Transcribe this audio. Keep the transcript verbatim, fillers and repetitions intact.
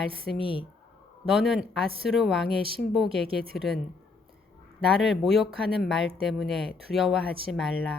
말씀이 너는 앗수르 왕의 신복에게 들은 나를 모욕하는 말 때문에 두려워하지 말라.